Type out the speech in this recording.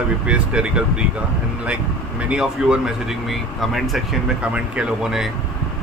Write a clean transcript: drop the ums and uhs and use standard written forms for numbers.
BPS clerical pre का, and like many of you are messaging me, comment section में comment किया लोगों ने।